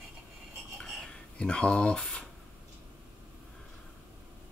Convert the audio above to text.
In half.